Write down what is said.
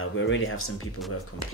We already have some people who have completed.